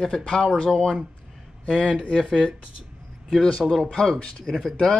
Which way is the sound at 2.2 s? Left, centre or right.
Centre.